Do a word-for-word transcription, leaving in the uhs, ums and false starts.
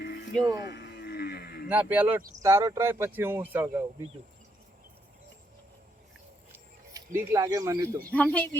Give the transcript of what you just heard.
જો. ના, પેલો તારો ટ્રાય, પછી હું સળગાવું બીજું. બીક લાગે મને તો. તમે.